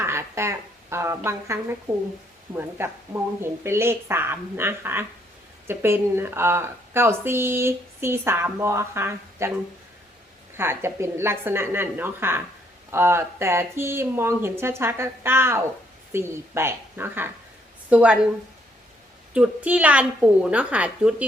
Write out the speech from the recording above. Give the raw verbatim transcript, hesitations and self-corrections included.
แต่เอ่อบางครั้งแม่ครูเหมือนกับมองเห็นเป็นเลขสามนะคะ จะเป็นเอ่อเก้าสี่สี่สามบอค่ะจัง ค่ะจะเป็นลักษณะนั้นเนาะค่ะเอ่อแต่ที่มองเห็นชัดๆก็เก้าสี่แปดเนาะค่ะ ส่วน จุดที่ลานปู่เนาะค่ะ จุด